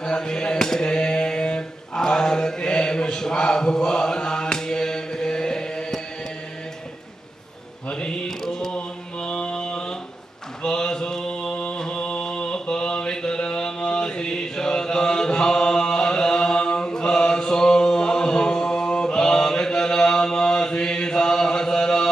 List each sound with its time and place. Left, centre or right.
0.0 s a sound: left
0.8 s mantra: left
7.9 s mantra: left
9.3 s mantra: left
9.6 s a sound: left
10.6 s mantra: left